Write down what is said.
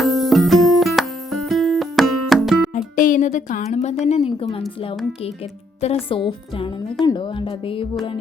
Cut ചെയ്യുന്നത് കാണുമ്പം തന്നെ നിങ്ങൾക്ക് മനസ്സിലാവും കേക്ക് എത്ര സോഫ്റ്റ് ആണെന്ന്. കണ്ടോ, കണ്ടോ അതേപോലെ.